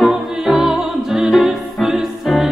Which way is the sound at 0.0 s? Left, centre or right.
Centre.